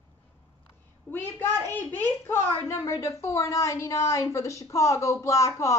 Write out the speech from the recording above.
We've got a base card numbered to 499 for the Chicago Blackhawks,